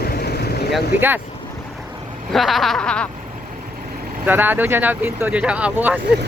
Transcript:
Ilang bigas. Sarado siya ng pinto, di siya makabukas.